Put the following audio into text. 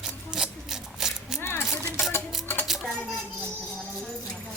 না, সেদিন।